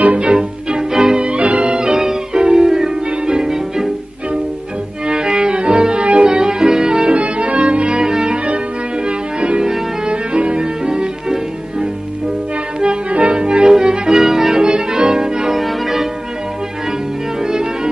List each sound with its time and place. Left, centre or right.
0.1 s music: right
1.8 s music: right
5.0 s music: right
6.2 s music: right
7.2 s music: right
10.6 s music: right
13.1 s music: right
14.2 s music: centre
14.6 s music: right
15.5 s change ringing: centre
17.4 s music: right